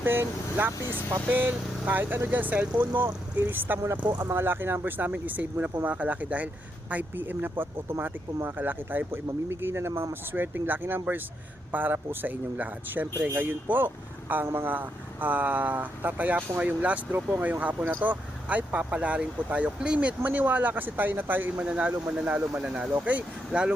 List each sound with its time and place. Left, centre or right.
0.0 s speech: right
4.2 s speech: right
4.4 s speech: right
8.5 s speech: right
10.3 s speech: right
20.2 s speech: right
21.6 s speech: right
22.3 s speech: right
22.6 s speech: right